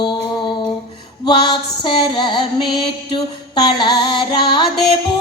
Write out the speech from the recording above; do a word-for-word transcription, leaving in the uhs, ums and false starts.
വാക്സരമേറ്റു തളരാതെ.